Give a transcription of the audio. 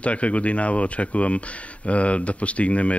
Така годинава очекувам да постигнеме.